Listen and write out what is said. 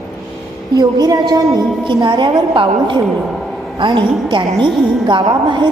योगीराजांनी किनाऱ्यावर पाऊल ठेवलं आणि त्यांनीही गावाबाहेर.